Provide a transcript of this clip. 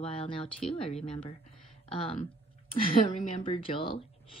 While now too, I remember. Remember Joel?